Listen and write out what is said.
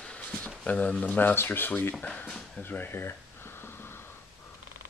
And then the master suite is right here.